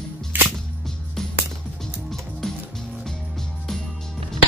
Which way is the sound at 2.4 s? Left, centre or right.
Centre.